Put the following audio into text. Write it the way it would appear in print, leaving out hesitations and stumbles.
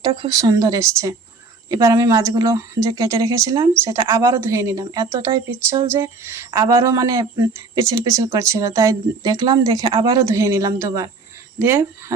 খুব সুন্দর এসছে। এবার আমি মাছগুলো যে কেটে রেখেছিলাম সেটা আবারও ধুয়ে নিলাম। এতটাই পিচ্ছল যে আবারও মানে পিছল পিছল করছিল, তাই দেখলাম, দেখে আবারও ধুয়ে নিলাম দুবার। দিয়ে।